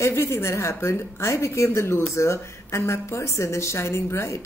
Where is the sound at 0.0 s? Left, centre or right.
Left.